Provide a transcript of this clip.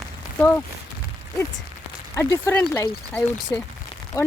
তো it's a different life, I would say.